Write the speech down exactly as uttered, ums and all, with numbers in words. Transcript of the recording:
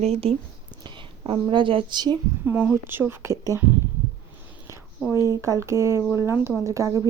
দিই, আমরা যাচ্ছি মহোৎসব খেতে। ওই কালকে বললাম তোমাদেরকে আগে।